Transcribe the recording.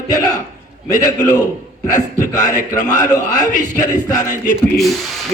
మధ్యలో మెదక్లో ట్రస్ట్ కార్యక్రమాలు ఆవిష్కరిస్తానని చెప్పి.